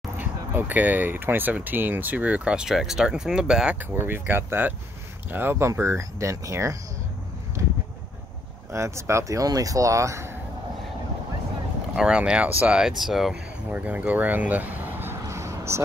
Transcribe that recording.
Okay, 2017 Subaru Crosstrek, starting from the back where we've got that bumper dent here. That's about the only flaw around the outside, so we're gonna go around the